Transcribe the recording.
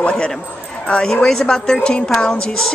What hit him. He weighs about 13 pounds. He's